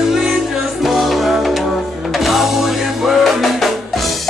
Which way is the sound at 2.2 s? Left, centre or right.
Centre.